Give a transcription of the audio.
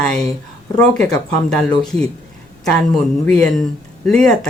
โรคเกี่ยวกับความดันโลหิต การหมุนเวียนเลือด